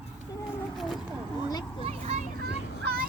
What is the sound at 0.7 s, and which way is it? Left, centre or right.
Vehicle, centre.